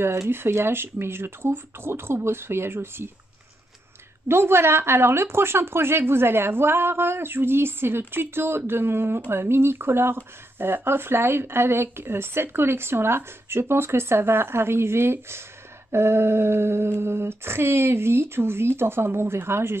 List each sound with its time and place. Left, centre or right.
0.3 s speech: right
4.3 s speech: right